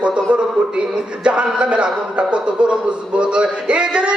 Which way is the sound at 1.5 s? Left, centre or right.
Right.